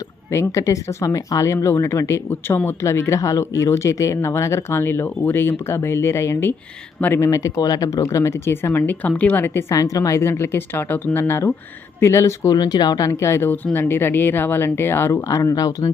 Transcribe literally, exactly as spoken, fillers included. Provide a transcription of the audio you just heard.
వెంకటేశ్వర స్వామి ఆలయంలో ఉన్నటువంటి ఉత్సవమూర్తుల విగ్రహాలు ఈ రోజైతే నవనగర్ కాలనీలో ఊరేగింపుగా బయలుదేరాయండి. మరి మేమైతే కోలాటం ప్రోగ్రామ్ అయితే చేశామండి. కమిటీ వారైతే సాయంత్రం ఐదు గంటలకే స్టార్ట్ అవుతుందన్నారు. పిల్లలు స్కూల్ నుంచి రావడానికి ఐదు అవుతుందండి. రెడీ అయ్యి రావాలంటే ఆరు ఆరున్నర అవుతుందని.